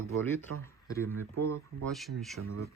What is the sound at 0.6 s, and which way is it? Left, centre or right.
Speech, centre.